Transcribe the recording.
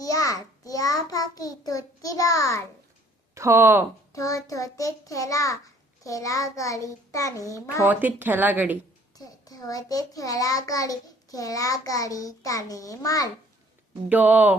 টিয়া, টিয়া পাখি ঠোঁটটি লাল। ঠ। ঠ, ঠতে ঠেলা, ঠেলা গাড়ি টানে মাল। ঠতে ঠেলা গাড়ি। ঠতে ঠেলা গাড়ি, ঠেলা গাড়ি টানে মাল। ড।